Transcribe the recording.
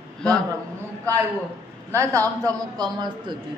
12. मग काय हो, नाही तर आमचा मुक्काम असतो ती.